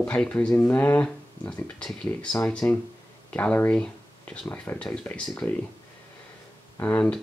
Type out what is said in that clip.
Wallpaper is in there, nothing particularly exciting. Gallery, just my photos basically. And